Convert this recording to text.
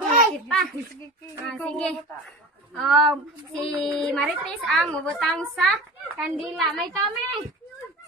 Kita. Ah, sige. Oh, si Marites ang mubutang sa kandila. May tome.